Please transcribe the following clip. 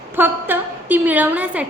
फक्त ती मिळवण्यासाठी.